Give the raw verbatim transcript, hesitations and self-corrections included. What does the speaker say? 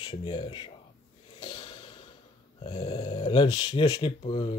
Przymierza. Lecz jeśli